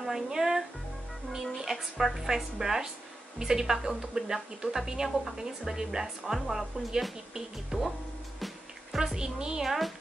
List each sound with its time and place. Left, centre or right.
0.0 s a woman's voice: centre
8.9 s a woman's voice: centre